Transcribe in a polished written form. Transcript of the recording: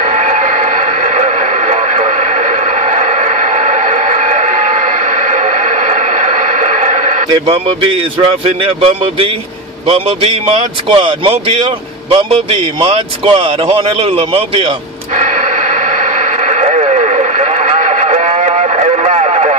Hey, Bumblebee is rough in there, Bumblebee. Bumblebee Mod Squad, Mobile, Bumblebee Mod Squad, Honolulu, Mobile. Hey, Mod Squad, hey, Mod Squad.